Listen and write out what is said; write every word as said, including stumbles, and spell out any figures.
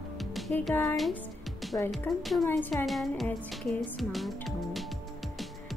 Hey guys, welcome to my channel H K Smart Home.